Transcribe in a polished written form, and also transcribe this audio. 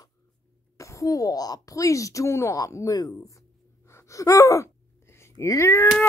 Please do not move. Yeah!